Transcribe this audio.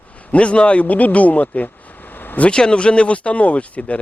Не знаю, буду думати. Звичайно, вже не восстановиш ці дерева.